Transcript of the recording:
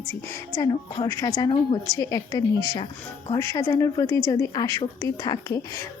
জানো, ঘর সাজানো হচ্ছে একটা নেশা। ঘর সাজানোর প্রতি যদি আসক্তি থাকে।